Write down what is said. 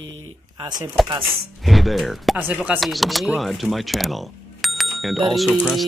AC bekas. Hey there. AC bekas ini Subscribe to my channel. And also press